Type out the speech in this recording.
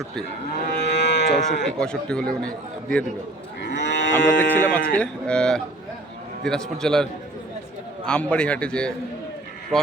64, 65 হলে উনি দিয়ে দিবেন। আমরা দেখছিলাম আজকে দিনাজপুর জেলার আমবাড়িহাটে যে ক্রস।